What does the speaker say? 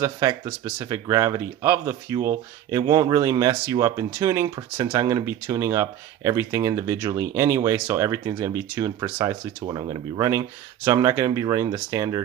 Affect the specific gravity of the fuel. It won't really mess you up in tuning since I'm going to be tuning up everything individually anyway, so everything's going to be tuned precisely to what I'm going to be running. So I'm not going to be running the standard.